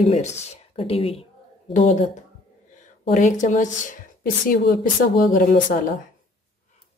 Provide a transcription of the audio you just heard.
मिर्च कटी हुई 2 अदद और 1 चम्मच पिसा हुआ गरम मसाला।